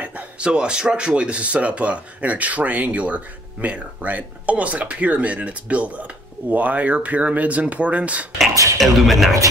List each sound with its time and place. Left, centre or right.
0.4 s speech: right
8.4 s speech: centre